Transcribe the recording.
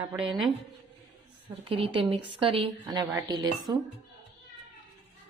આપણે એને સરખી રીતે મિક્સ કરી અને વાટી લેશું.